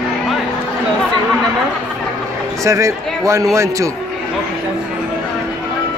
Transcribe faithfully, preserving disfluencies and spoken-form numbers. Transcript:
Hi. Hello, room number? seven one one two. Okay,